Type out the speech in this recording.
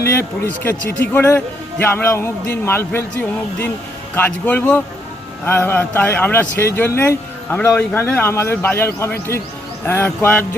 নিয়ে পুলিশকে চিঠি করে যে আমরা অমুক দিন মাল ফেলছি, অমুক দিন কাজ করব। তাই আমরা সেই জন্যেই আমরা ওইখানে আমাদের বাজার কমিটির কয়েকজন।